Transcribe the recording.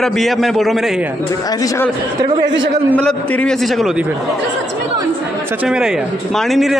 मेरा बी है, मैं बोल रहा हूँ मेरा ए है। ऐसी शक्ल तेरे को भी ऐसी शक्ल, मतलब तेरी भी ऐसी शक्ल होती फिर। तो सच में कौन सा है? सच में मेरा ही है, मान ही नहीं रहे।